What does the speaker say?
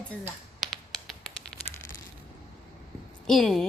1.